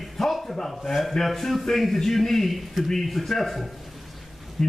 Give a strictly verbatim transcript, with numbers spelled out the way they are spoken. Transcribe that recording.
Talked about that. There are two things that you need to be successful. You